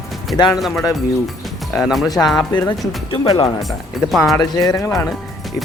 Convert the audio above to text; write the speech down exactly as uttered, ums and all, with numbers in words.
ഇതാണ് നമ്മുടെ വ്യൂ. നമ്മൾ ഷാപ്പിൽ ഇരുന്ന ചുറ്റും വെള്ളമാണ് കേട്ടോ. ഇത് പാടശേഖരങ്ങളാണ്.